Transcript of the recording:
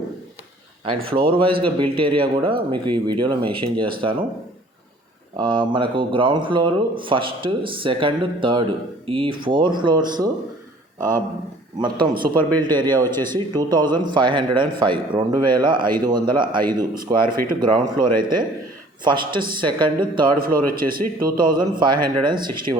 And floor వైజ్గా built area కూడా మీకు ఈ వీడియోలో మెన్షన్ చేస్తాను. మనకు ground floor, first, second, third, ఈ ఫోర్ ఫ్లోర్స్ మొత్తం super built area వచ్చేసి 2505, 2505 square feet ground floor అయితే, first, second, third floor వచ్చేసి 2561.